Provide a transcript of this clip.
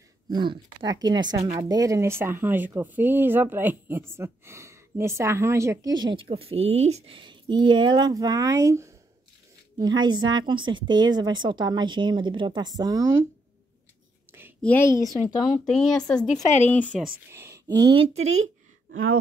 Não, tá aqui nessa madeira, nesse arranjo que eu fiz, ó pra isso. Nesse arranjo aqui, gente, que eu fiz. E ela vai enraizar com certeza, vai soltar mais gema de brotação. E é isso, então tem essas diferenças entre a